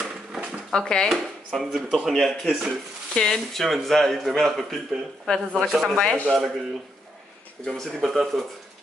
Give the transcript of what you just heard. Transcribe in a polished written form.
אוקיי. שמתי את זה בתוך הנייר כסף. כן. עם שמן זית ומלח ופלפל. ואתה זורק אותם באש? ועכשיו אני אשים את זה על הגריל. וגם עשיתי בטטות.